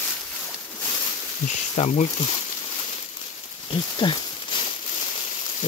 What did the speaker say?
Ixi, tá muito. Eita.